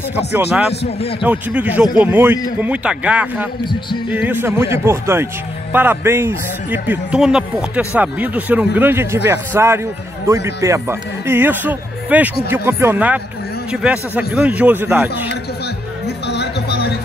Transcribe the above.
Campeonato. É um time que jogou muito, com muita garra, e isso é muito importante. Parabéns, Ipituna, por ter sabido ser um grande adversário do Ibipeba. E isso fez com que o campeonato tivesse essa grandiosidade.